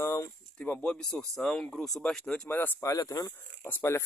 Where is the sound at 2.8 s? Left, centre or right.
Left.